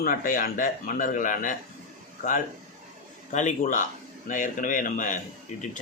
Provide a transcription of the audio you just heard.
நாட்டை ஆண்ட மன்னர்களான காலிகுலா, நான் ஏற்கனவே நம்ம யூடியூப்.